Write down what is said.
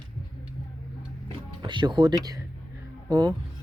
Що ходить. О.